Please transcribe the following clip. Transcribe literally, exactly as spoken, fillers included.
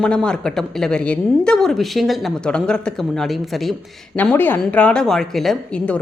திருமணமாக இருக்கட்டும், இல்லை வேறு எந்த ஒரு விஷயங்கள் நம்ம தொடங்குறதுக்கு முன்னாடியும் சரி, நம்முடைய அன்றாட வாழ்க்கையில் இந்த ஒரு